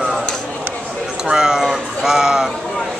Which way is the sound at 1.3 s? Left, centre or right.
Centre.